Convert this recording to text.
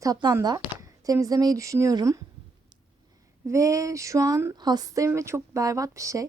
Kitaptan da temizlemeyi düşünüyorum. Ve şu an hastayım ve çok berbat bir şey.